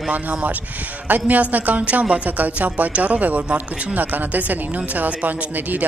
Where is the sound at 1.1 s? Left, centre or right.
Right.